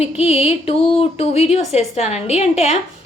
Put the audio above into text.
మీకు two videos వేస్తానండి. అంటే.